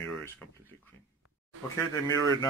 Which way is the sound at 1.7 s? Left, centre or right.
Centre.